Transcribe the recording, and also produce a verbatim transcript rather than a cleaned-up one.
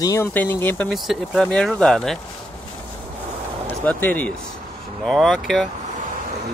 Não tem ninguém pra me, pra me ajudar, né? As baterias. Nokia.